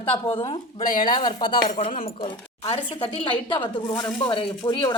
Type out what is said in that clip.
போதும். இவ்வளோ இலை வறுப்பாக தான் வறுக்கணும். நமக்கு அரிசி தட்டி லைட்டாக வறுத்துக்கிடுவோம், ரொம்ப வர பொரிய விட.